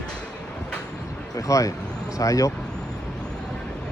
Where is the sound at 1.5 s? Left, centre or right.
Left.